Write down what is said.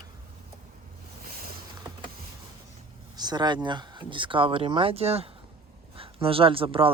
Середня Discovery Media. На жаль, забрали.